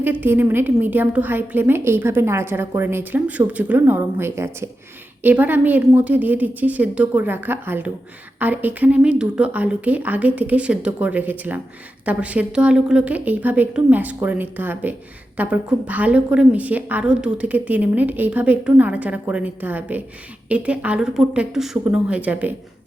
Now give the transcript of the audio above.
থেকে 3 minute medium to high ফ্লেমে এইভাবে নাড়াচাড়া করে নিয়েছিলাম, সবজিগুলো নরম হয়ে গেছে। এবার আমি এর মধ্যে দিয়ে দিচ্ছি সেদ্ধ করে রাখা আলু। আর এখানে আমি দুটো আলুকেই আগে থেকে সেদ্ধ করে রেখেছিলাম। তারপর সেদ্ধ আলুগুলোকে এইভাবে একটু ম্যাশ করে নিতে হবে। তারপর খুব ভালো করে মিশিয়ে আরও 2 থেকে 3 মিনিট এইভাবে একটু নাড়াচাড়া করে নিতে হবে। এতে আলুর পুরটা একটু শুকনো হয়ে যাবে।